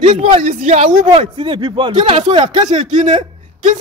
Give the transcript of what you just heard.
This boy is Yahoo boy. See the people are Kina so ya kashe ki ne? Kin.